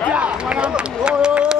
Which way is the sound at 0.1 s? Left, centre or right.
Right.